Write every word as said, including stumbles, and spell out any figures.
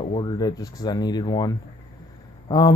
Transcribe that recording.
Ordered it just because I needed one. Um,